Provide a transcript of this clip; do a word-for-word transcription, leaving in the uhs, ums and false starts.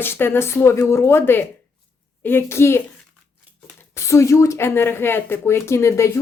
На слові уроди, які псують енергетику, які не дають.